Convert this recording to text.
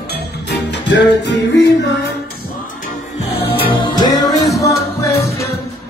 Dirty remarks. There is one question.